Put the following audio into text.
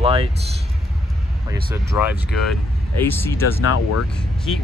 Lights, like I said, drives good. AC does not work. Heat